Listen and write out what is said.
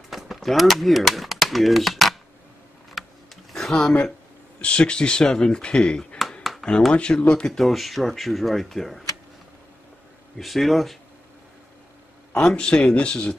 Down here is Comet 67P, and I want you to look at those structures right there. You see those? I'm saying this is a